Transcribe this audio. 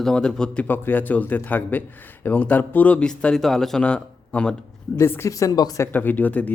তোমাদের ভর্তি প্রক্রিয়া চলতে থাকবে এবং তার পুরো বিস্তারিত আলোচনা আমার ডেসক্রিপশন বক্সে একটা ভিডিওতে দিয়ে।